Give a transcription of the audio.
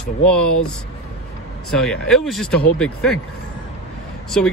The walls. So yeah, it was just a whole big thing. So we